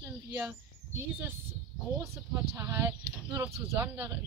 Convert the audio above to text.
Wir dieses große Portal nur noch zu